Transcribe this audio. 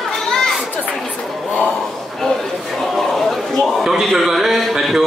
경기 결과를 발표.